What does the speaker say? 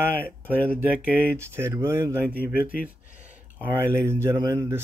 All right, Player of the Decades, Ted Williams, 1950s. All right, ladies and gentlemen, this